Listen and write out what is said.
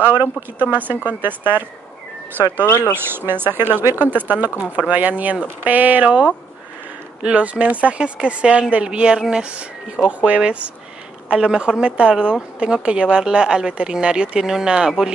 Ahora un poquito más en contestar, sobre todo los mensajes, los voy a ir contestando conforme vayan yendo, pero los mensajes que sean del viernes o jueves, a lo mejor me tardo, tengo que llevarla al veterinario, tiene una bolita.